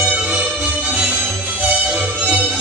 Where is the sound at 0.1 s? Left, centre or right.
Right.